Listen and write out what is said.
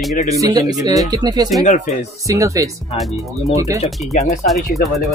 Single कितने face में? Single phase. Single phase. हाँ जी, ये मोटर चक्की के आगे सारी चीजें अवेलेबल।